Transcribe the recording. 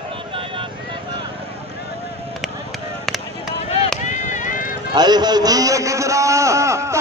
آئے ہائے جی، ایہہ گجرا۔